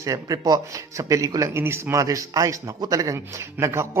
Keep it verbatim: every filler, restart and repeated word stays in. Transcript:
Siyempre po, sa pelikulang In His Mother's Eyes. Naku, talagang naghakot.